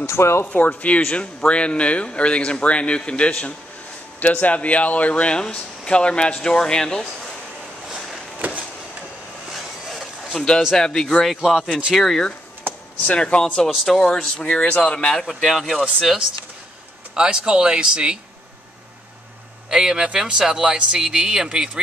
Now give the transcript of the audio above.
12 Ford Fusion, brand new. Everything's in brand new condition. Does have the alloy rims, color matched door handles. This one does have the gray cloth interior. Center console with storage. This one here is automatic with downhill assist. Ice cold AC. AM, FM, satellite CD, MP3.